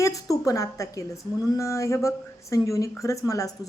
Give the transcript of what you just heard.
तेच तू पण आत्ता केलंस. म्हणून हे बघ संजीवनी, खरंच मला आज तुझं.